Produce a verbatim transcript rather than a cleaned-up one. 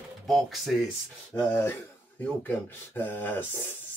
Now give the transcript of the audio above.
Boxes. Uh, you can uh,